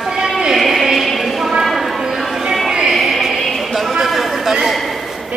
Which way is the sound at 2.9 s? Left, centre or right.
Centre.